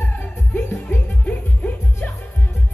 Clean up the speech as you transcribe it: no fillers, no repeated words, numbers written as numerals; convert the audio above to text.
ฮิฮิฮิฮิชะ